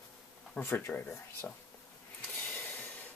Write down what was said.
refrigerator. So.